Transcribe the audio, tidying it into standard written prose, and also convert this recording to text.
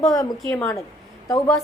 முக்கியமானது. தௌபா.